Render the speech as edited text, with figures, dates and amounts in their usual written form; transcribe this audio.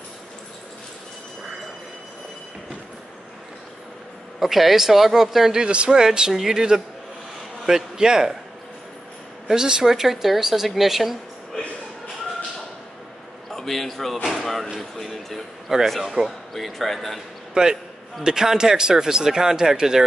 Okay, so I'll go up there and do the switch, and you do the... But yeah. There's a switch right there. It says ignition. I'll be in for a little bit tomorrow to do cleaning too. Okay, so cool. We can try it then. But the contact surface of the contactor there